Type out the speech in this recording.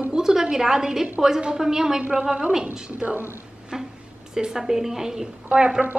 No culto da virada e depois eu vou pra minha mãe, provavelmente. Então, né, pra vocês saberem aí qual é a proposta.